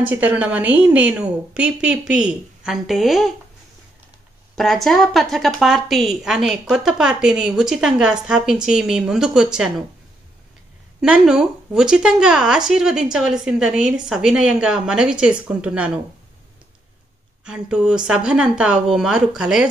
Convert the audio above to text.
మంచి తరుణమని నేను PPP అంటే ప్రజాపథక పార్టీ అనే కొత్త పార్టీని ఉచితంగా స్థాపించి మీ ముందుకు వచ్చాను. నన్ను ఉచితంగా ఆశీర్వదించవలసిందని సవినయంగా మనవి చేసుకుంటున్నాను అంటూ సభనంతా ఓ మారు కలయ.